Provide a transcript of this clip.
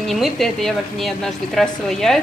Не мытые, это я так в ней однажды красила яйца.